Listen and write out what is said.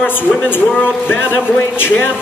Women's World Bantamweight Champion.